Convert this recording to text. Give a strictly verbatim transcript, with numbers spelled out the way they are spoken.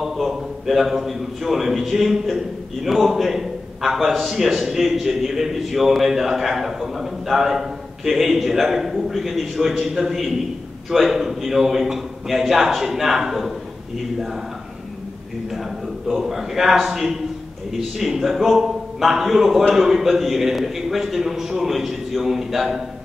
Della Costituzione vigente in ordine a qualsiasi legge di revisione della Carta fondamentale che regge la Repubblica e i suoi cittadini, cioè tutti noi. Ne ha già accennato il, il dottor Grassi e il sindaco, ma io lo voglio ribadire perché queste non sono eccezioni da